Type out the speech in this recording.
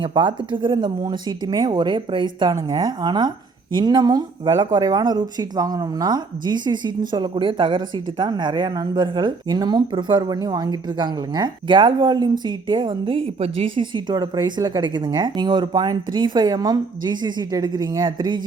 நீங்கள் பார்த்துட்டு இருக்கிற இந்த 3 சீட்டுமே ஒரே ப்ரைஸ் தானுங்க. ஆனால் இன்னமும் விலை குறைவான ரூப் ஷீட் வாங்கணும்னா ஜிசி சீட்னு சொல்லக்கூடிய தகர சீட்டு தான் நிறையா நண்பர்கள் இன்னமும் ப்ரிஃபர் பண்ணி வாங்கிட்டு இருக்காங்களுங்க. கேல்வால்யூம் சீட்டே வந்து இப்போ ஜிசி சீட்டோட ப்ரைஸில் கிடைக்குதுங்க. நீங்கள் ஒரு 0.35 mm ஜிசி சீட் எடுக்கிறீங்க, 3